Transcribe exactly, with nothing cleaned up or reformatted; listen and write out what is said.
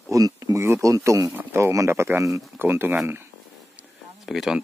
ikut untung atau mendapatkan keuntungan. Sebagai contoh.